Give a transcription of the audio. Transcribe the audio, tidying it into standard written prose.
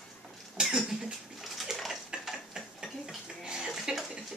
Good girl.